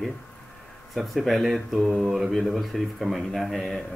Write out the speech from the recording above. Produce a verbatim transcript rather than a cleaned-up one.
सबसे पहले तो रबी अव्वल शरीफ का महीना है।